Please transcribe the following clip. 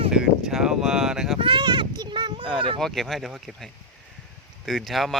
ตื่นเช้ามานะครับ อยากกินมะม่วง เดี๋ยวพ่อเก็บให้เดี๋ยวพ่อเก็บให้ ตื่นเช้ามา